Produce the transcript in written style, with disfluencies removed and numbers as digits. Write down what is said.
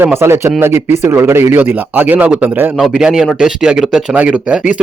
ಮಸಾಲೆ ಚೆನ್ನಾಗಿ ಪೀಸ್ಗಳ ಒಳಗಡೆ ಇಳಿಯೋದಿಲ್ಲ. ಆಗೇನಾಗುತ್ತಂದ್ರೆ ನಾವು ಬಿರಿಯಾನಿ ಏನೋ ಟೇಸ್ಟಿ ಆಗಿರುತ್ತೆ, ಚೆನ್ನಾಗಿರುತ್ತೆ, ಪೀಸ್.